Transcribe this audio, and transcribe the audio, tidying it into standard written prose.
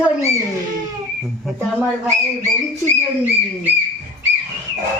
ধ্বনি, ওটা আমার ভাইয়ের বংশী ধ্বনি।